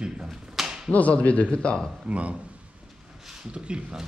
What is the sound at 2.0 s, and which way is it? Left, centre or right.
Speech, right.